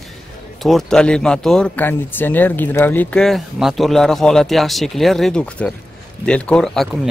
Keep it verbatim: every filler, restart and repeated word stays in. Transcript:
To'rttali motor, konditsioner, gidravlika, motorlari holati yaxshi shekilli, reduktor, Delkor akkumulyator.